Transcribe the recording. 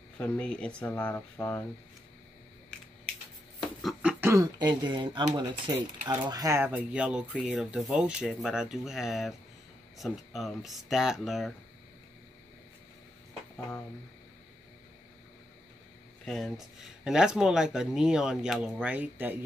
For me, it's a lot of fun. And then I'm going to take, I don't have a yellow Creative Devotion, but I do have some Staedtler pens. And that's more like a neon yellow, right? That